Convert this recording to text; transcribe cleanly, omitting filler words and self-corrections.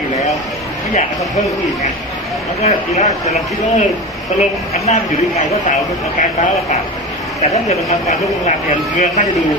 อยู่แล้วไม่อยากให้มันเพิ่มขึ้นอีกไง มันก็ทีละแต่เราคิดว่าเออตกลงอำนาจมันอยู่ที่ใครก็เสาการฟ้าว่าปัดแต่ถ้าเกิดมันทำความรกรุงรังเนี่ยเมืองน่าจะดู